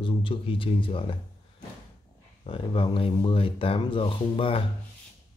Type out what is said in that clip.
Dung trước khi chỉnh sửa này. Đấy, vào ngày 18 giờ 03.